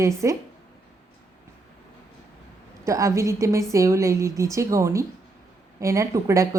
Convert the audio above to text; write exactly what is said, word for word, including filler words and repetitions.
રહેશે. તો આવી રીતે મેં સેવ લઈ લીધી છે ઘઉંની, એના ટુકડા.